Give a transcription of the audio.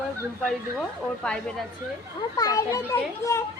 ঘুম পাড়িয়ে দেবো, ওর প্রাইভেট আছে 4টার দিকে।